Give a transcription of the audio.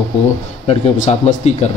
लड़कियों के साथ मस्ती कर।